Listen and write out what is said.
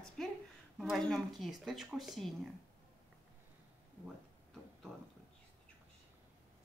Теперь мы возьмем кисточку синюю. Вот, тонкую кисточку синюю.